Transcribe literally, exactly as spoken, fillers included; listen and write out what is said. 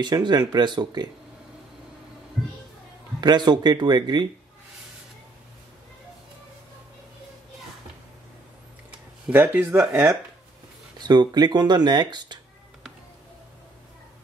And press OK. Press OK to agree. That is the app. So click on the next.